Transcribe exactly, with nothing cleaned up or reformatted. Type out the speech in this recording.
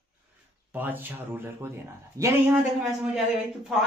बादशाह रूलर को देना था। यानी यहाँ तक हमें समझ आ गया कि।